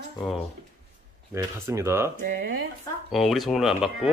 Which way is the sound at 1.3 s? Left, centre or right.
Centre.